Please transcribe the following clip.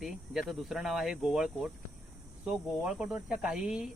ज्याचं दुसरं नाव आहे गोवळकोट. सो गोवळकोटवरच्या काही